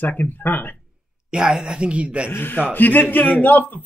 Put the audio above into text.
Second time. Yeah, I think he thought he didn't get enough the